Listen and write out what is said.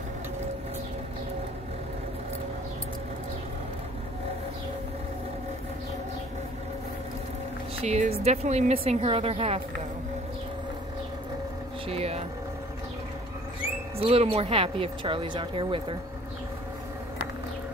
She is definitely missing her other half, though. She is a little more happy if Charlie's out here with her.